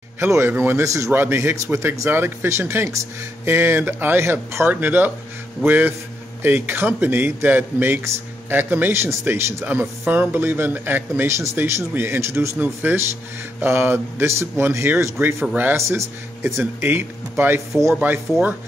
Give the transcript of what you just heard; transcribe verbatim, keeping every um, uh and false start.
Hello everyone, this is Rodney Hicks with Exotic Fish and Tanks, and I have partnered up with a company that makes acclimation stations. I'm a firm believer in acclimation stations where you introduce new fish. Uh, this one here is great for wrasses. It's an eight by four by four.